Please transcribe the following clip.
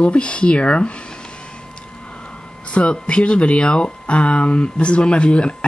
Over here. So here's a video. This is one of my videos.